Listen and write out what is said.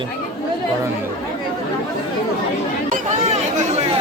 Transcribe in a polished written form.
করার নেই।